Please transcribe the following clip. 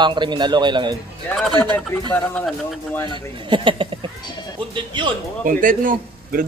Ang kriminal, okay lang yun. Kaya nga tayo nag-cream para mga ano, gumawa ng kriminal. Content yun. Content, no?